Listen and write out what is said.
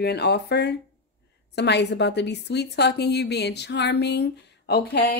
You an offer. Somebody's about to be sweet talking you, being charming, okay?